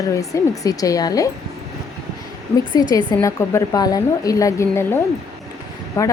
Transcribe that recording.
వేసి మిక్సీ చేయాలి. మిక్సీ చేసిన కొబ్బరి పాలను ఇలా గిన్నెలో.